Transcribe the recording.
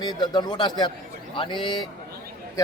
दंडवट असतात आणि.